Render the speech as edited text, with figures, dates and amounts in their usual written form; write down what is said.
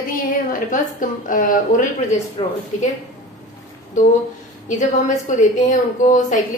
ये है हमारे पास ओरल प्रोजेस्टेरोन, ठीक है। तो ये जब हम इसको देते हैं उनको साइक्लिक।